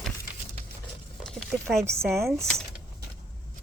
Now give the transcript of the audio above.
55 cents.